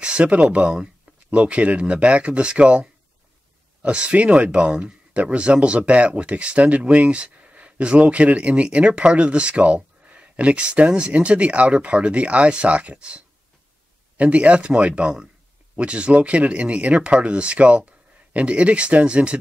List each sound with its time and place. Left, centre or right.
0.0 s speech: right